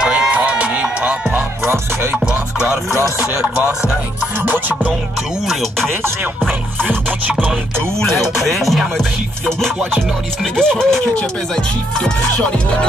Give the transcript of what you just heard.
Pop, me, pop, pop, Ross, K, boss, got a floss, shit, boss, hey. What you gon' do, little bitch? What you gon' do, little bitch? I'm a chief, yo. Watching all these niggas trying to catch up as I chief, yo. Shawty love the